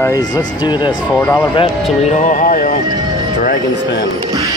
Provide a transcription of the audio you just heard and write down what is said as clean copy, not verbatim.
Guys, let's do this. $4 bet, Toledo, Ohio. Dragonspin.